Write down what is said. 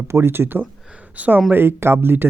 পরিচিত। সো আমরা এই কাবলিটা।